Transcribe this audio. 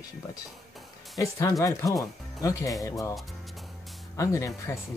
But it's time to write a poem. Okay, well, I'm gonna impress.